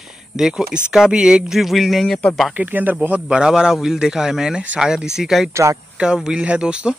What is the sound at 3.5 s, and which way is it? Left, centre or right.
Speech, centre.